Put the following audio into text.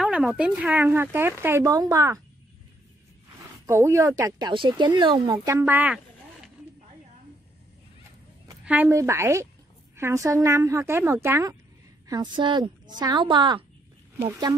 Là màu tím than, hoa kép, cây 4 bo. Củ vô chặt chậu sẽ chín luôn, 130. 27 Hằng Sơn 5, hoa kép màu trắng. Hằng Sơn 6 bo, 100.